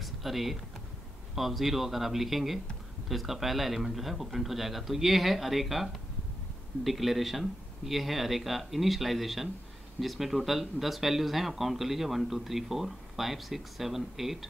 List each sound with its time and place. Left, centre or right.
0.0 s typing: centre
1.3 s speech: centre